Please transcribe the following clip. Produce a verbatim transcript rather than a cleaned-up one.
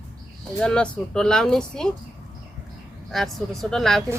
এই জন্য ছোটো লাউ নিছি। আর ছোটো ছোটো লাউ কিন্তু।